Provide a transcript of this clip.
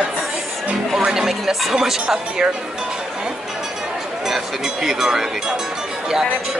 It's already making us so much happier. Yes, and you peed already. Yeah, true.